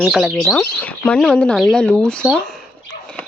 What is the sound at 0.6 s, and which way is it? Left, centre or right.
Speech, left.